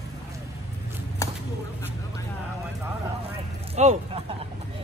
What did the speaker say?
Ô.